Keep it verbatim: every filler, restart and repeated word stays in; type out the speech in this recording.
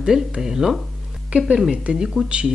Del telo che permette di cucire.